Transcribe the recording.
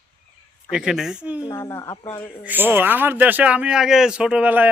এখানে? না না, আপনার। ও, আমার দেশে আমি আগে ছোটবেলায়।